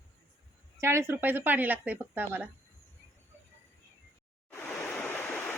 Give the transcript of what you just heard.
40 रुपयाचं पाणी लागतंय फक्त आम्हाला.